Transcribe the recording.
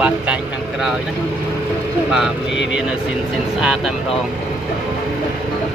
បាទកែងខាងក្រោយណាបាទមីវានៅស៊ីនស្អាតតែម្ដង។